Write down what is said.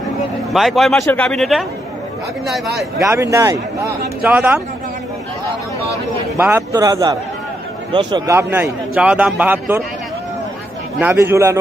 ভাই কয় মাসের গাভিন এটা? গাভিন নাই। চাওয়া দাম 72,000। দর্শক গাব নাই, চাওয়া দাম 72। নাভি ঝুলানো।